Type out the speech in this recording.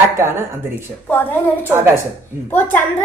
ആണ് അന്തരീക്ഷം. അപ്പൊ അതാണ് ചോദ്യം. ആകാശം. ഇപ്പോ.